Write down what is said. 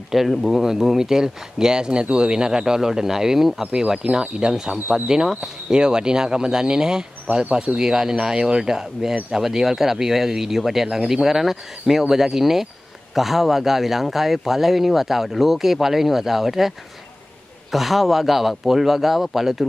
භූමි තෙල්, ගෑස් නැතුව වෙන රටවල් වලට ණය වෙමින් අපේ වටිනා ඉඩම් සම්පත් දෙනවා. ඒව වටිනාකම දන්නේ නැහැ. පසුගිය කාලේ ණය වලට තව දේවල් කර අපි ඔය වීඩියෝ පටයක් ළඟදීම කරන්න. මේ ඔබ දකින්නේ කහ වගාවේ ලංකාවේ පළවෙනි වතාවට, ලෝකේ පළවෙනි වතාවට කහ වගාවක්, පොල් වගාව, පළතුරු.